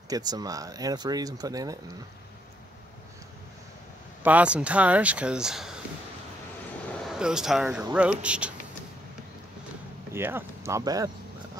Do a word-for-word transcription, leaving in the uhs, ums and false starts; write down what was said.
Get some uh, antifreeze and put in it, and buy some tires because those tires are roached. Yeah, not bad.